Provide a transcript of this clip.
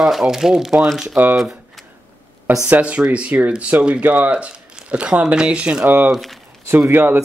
Got a whole bunch of accessories here. So we've got a combination of, so we've got, let's